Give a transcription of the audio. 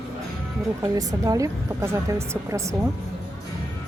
Рухаюся далі, показати ось цю красу.